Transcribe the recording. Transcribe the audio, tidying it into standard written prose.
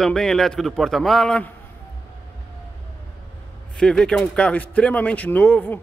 Também elétrico do porta-mala. Você vê que é um carro extremamente novo.